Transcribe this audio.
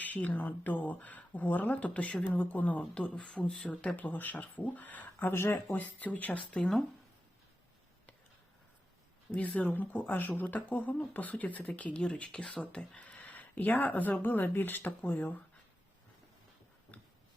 Щільно до горла, тобто, щоб він виконував функцію теплого шарфу, а вже ось цю частину візерунку, ажуру такого, ну, по суті, це такі дірочки соти, я зробила більш такою.